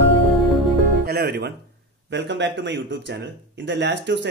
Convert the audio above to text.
Hello everyone, welcome back to my YouTube channel. In the last two